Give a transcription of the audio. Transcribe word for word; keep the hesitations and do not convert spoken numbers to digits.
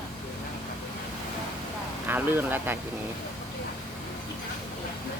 อ่าลื่นแล้วจ้ะทีนี้